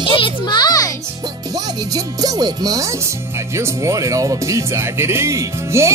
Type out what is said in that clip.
It's Munch! Why did you do it, Munch? I just wanted all the pizza I could eat. Yeah.